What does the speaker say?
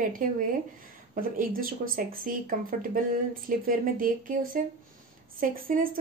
बैठे हुए मतलब एक दूसरे को sexy comfortable slipware में देख के उसे सेक्सीनेस तो।